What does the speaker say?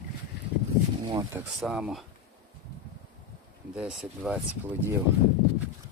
О, так само 10-20 плодів.